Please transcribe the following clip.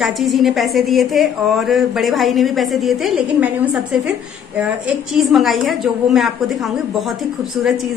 चाची जी ने पैसे दिए थे और बड़े भाई ने भी पैसे दिए थे, लेकिन मैंने उन सबसे फिर एक चीज मंगाई है जो वो मैं आपको दिखाऊंगी। बहुत ही खूबसूरत चीज।